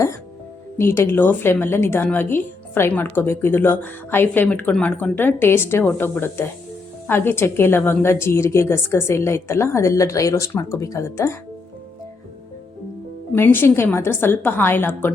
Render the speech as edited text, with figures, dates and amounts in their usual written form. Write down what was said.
ನೀಟಾಗಿ ಲೋ ಫ್ಲೇಮಲ್ಲೇ ನಿಧಾನವಾಗಿ ಫ್ರೈ ಮಾಡ್ಕೋಬೇಕು. ಇದು ಹೈ ಫ್ಲೇಮ್ ಇಟ್ಕೊಂಡು ಮಾಡ್ಕೊಂಡ್ರೆ ಟೇಸ್ಟೇ ಹೊರ್ಟೋಗ್ಬಿಡುತ್ತೆ. ಹಾಗೆ ಚಕ್ಕೆ, ಲವಂಗ, ಜೀರಿಗೆ, ಗಸಗಸೆ ಎಲ್ಲ ಇತ್ತಲ್ಲ, ಅದೆಲ್ಲ ಡ್ರೈ ರೋಸ್ಟ್ ಮಾಡ್ಕೋಬೇಕಾಗತ್ತೆ. ಮೆಣಸಿನ್ಕಾಯಿ ಮಾತ್ರ ಸ್ವಲ್ಪ ಆಯಿಲ್ ಹಾಕ್ಕೊಂಡು.